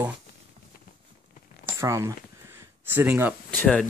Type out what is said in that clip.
From sitting up to